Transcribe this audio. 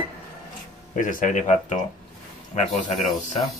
Questo se avete fatto la cosa grossa.